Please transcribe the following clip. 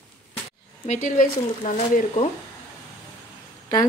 Material wise உங்களுக்கு நல்லாவே இருக்கும்.